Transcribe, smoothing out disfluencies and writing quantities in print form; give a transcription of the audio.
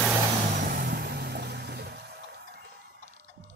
(no speech)